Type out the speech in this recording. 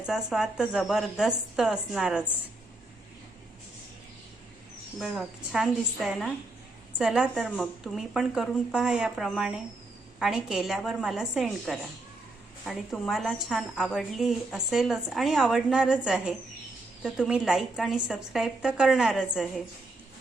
याचा स्वाद तर जबरदस्त असणारच. बघा, छान दिसतंय ना? चला तर मग तुम्ही पण करून पहा याप्रमाणे आणि केल्यावर मला सेंड करा. आणि तुम्हाला छान आवडली असेलच आणि आवडणारच आहे, तर तुम्ही लाईक आणि सबस्क्राईब तर करणारच आहे.